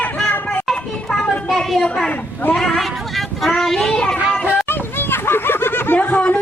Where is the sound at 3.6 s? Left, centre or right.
Centre.